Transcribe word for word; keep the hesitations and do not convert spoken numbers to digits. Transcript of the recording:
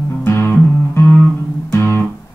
(no speech)